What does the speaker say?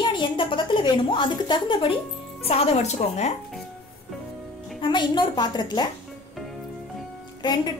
பிரியாணி எந்த பதத்தில் வேணுமோ அதுக்கு தகுந்தபடி சாதம் வடிச்சுக்கோங்க. நம்ம இன்னொரு பாத்திரத்தில் 2